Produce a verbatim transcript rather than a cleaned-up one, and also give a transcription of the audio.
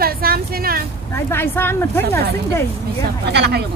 拜三先啊！禮拜三啊，聽日星期二啊。 Akala kayo.